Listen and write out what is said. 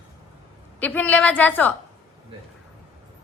Tiffin લેવા જાશો?